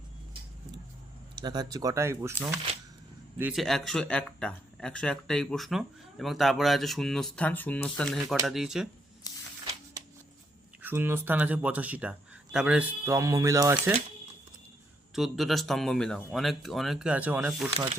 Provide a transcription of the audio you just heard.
দেখাচ্ছি কটা এই প্রশ্ন দিয়েছে, 101টা, 101টা এই প্রশ্ন। এবং তারপরে আছে শূন্যস্থান, শূন্যস্থান দেখে কটা দিয়েছে, শূন্যস্থান আছে 85টা। তারপরে স্তম্ভ মিলাও আছে 14টা স্তম্ভ মিলাও, অনেক অনেকে আছে, অনেক প্রশ্ন আছে।